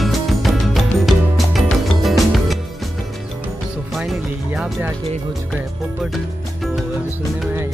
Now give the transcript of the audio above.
So finally यहाँ पे आके हो चुका है पोपट। तो अभी सुनने में।